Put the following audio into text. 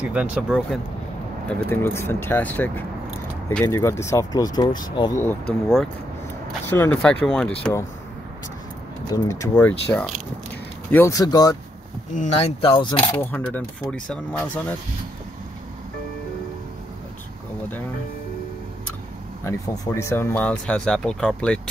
Vents are broken. Everything looks fantastic. Again, you got the soft close doors, all of them work. Still under factory warranty, so you don't need to worry. So you also got 9,447 miles on it. Let's go over there. 9447 miles, has Apple CarPlay